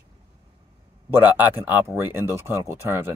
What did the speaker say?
But I can operate in those clinical terms.